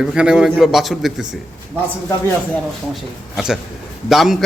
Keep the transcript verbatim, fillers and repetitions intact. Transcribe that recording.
এখানে অনেকগুলো বাছুর দেখতেছি। বাছুর গাভী আছে, আর সমস্যা নেই। আচ্ছা, দাম।